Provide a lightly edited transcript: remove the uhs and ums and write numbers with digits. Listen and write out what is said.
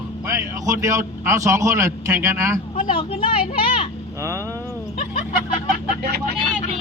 ไม่เอาคนเดียวเอาสองคนเลยแข่งกันนะ คนดอกคือน้อยแท้ อ้าว แม่